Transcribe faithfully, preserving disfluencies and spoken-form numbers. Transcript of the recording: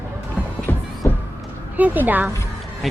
ให้สี่ดาว